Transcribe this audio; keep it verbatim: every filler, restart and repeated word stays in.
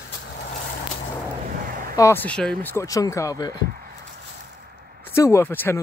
Oh, that's a shame, it's got a chunk out of it. Still worth a tenner.